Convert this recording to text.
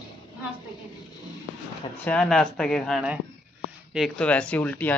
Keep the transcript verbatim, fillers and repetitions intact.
अच्छा नाश्ता के खाना है, एक तो वैसे उल्टी।